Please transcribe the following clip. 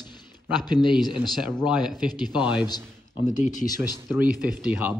Wrapping these in a set of Riot 55s on the DT Swiss 350 hub.